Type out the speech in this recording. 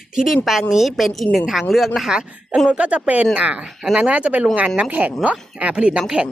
ที่ดินแปลงนี้เป็นอีกหนึ่งทางเลือกนะคะตรงนู้นก็จะเป็นอันนั้นน่าจะเป็นโรงงานน้ำแข็งเนาะผลิตน้ำแข็ง